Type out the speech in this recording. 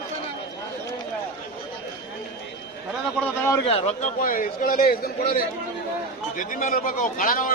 ಸರಿಯಾದ ಕೊಡ್ದ ಅವ್ರಿಗೆ ರೊಕ್ಕ ಇಸ್ಕೊಳ್ಳಲಿ, ಇಸ್ಕೊಂಡ್ ಕೊಡಲಿ. ಜೊತೆ ಮೇಲೆ ಇರ್ಬೇಕು. ಕಳನ.